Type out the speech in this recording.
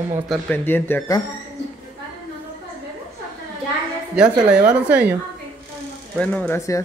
Vamos a estar pendiente acá. ¿Ya se la llevaron, señor? Bueno, gracias.